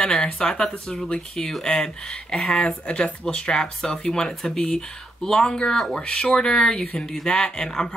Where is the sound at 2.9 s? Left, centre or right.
Centre.